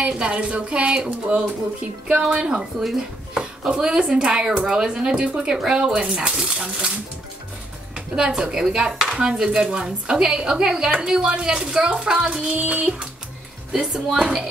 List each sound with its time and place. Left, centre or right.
0.0 s speech: right
7.9 s speech: centre
12.3 s speech: right
13.7 s speech: centre